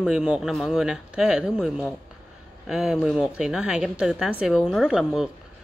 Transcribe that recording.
11 nè mọi người nè, thế hệ thứ 11. 11 thì nó 2.48 CPU, nó rất là mượt.